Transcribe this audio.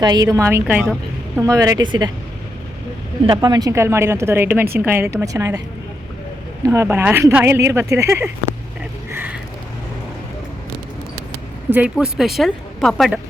ಕಾಯಿ ಇದು ಮಾವಿನಕಾಯಿದು ತುಂಬ ವೆರೈಟೀಸ್ ಇದೆ. ದಪ್ಪ ಮೆಣಸಿನ್ಕಾಯಲ್ಲಿ ಮಾಡಿರೋಂಥದ್ದು, ರೆಡ್ ಮೆಣಸಿನ್ಕಾಯಿ ತುಂಬ ಚೆನ್ನಾಗಿದೆ. ಬಾಯಲ್ಲಿ ನೀರು ಬರ್ತಿದೆ. ಜೈಪುರ್ ಸ್ಪೆಷಲ್ ಪಾಪಡ್.